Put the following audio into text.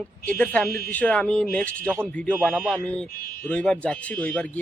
এদের ফ্যামিলির বিষয়ে আমি নেক্সট যখন ভিডিও বানাবো, আমি রবিবার যাচ্ছি, রবিবার গিয়ে।